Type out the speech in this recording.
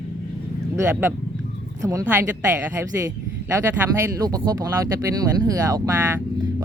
เดือดแบบ สมุนไพรจะแตกอะค่ะ FC แล้วจะทำให้ลูกประคบของเราจะเป็นเหมือนเหือออกมา